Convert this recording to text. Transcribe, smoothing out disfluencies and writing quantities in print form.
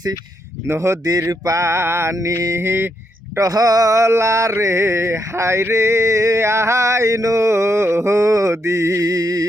নদীর পানি টহলারে হাইরে আই নদী।